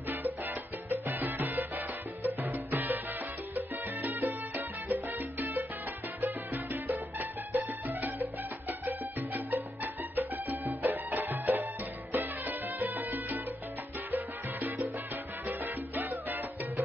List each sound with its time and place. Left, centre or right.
0.8 s music: right
3.5 s salsa music: right
6.2 s music: right
14.1 s salsa music: right